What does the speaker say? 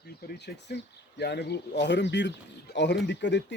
Yukarıyı çeksin. Yani bu ahırın dikkat ettiği.